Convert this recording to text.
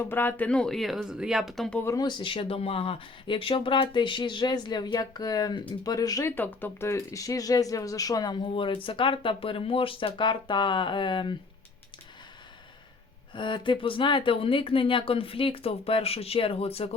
Брати, ну, я потім повернуся ще до мага. Якщо брати 6 жезлів як пережиток, тобто 6 жезлів за що нам говорить? Це карта переможця, карта, типу, знаєте, уникнення конфлікту в першу чергу. Це